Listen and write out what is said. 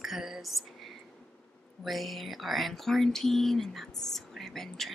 Because we are in quarantine and that's what I've been trying.